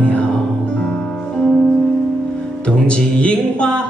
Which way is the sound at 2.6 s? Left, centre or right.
Left.